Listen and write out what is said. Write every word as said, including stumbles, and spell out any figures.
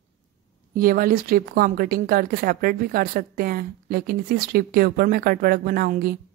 ये वाली स्ट्रिप को हम कटिंग करके सेपरेट भी कर सकते हैं, लेकिन इसी स्ट्रिप के ऊपर मैं कट वर्क बनाऊंगी।